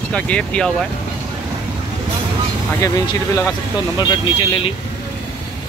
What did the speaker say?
का गैप दिया हुआ है, आगे विंडशील्ड भी लगा सकते हो, नंबर प्लेट नीचे ले ली।